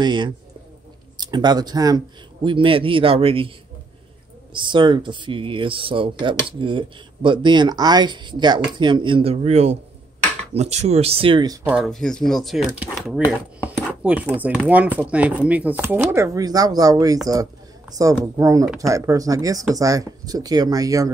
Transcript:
Man. And by the time we met, he'd already served a few years, so that was good. But then I got with him in the real mature, serious part of his military career, which was a wonderful thing for me, because for whatever reason, I was always a sort of a grown-up type person. I guess because I took care of my younger